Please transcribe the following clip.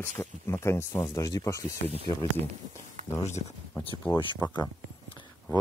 Наконец-то у нас дожди пошли. Сегодня первый день. Дождик, но тепло еще пока.